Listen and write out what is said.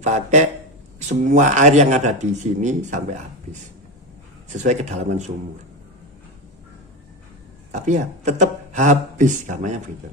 Pakai semua air yang ada di sini sampai habis, sesuai kedalaman sumur. Tapi ya tetap habis, namanya begitu.